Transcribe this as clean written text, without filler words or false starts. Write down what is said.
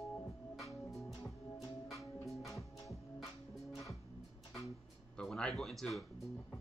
But when I go into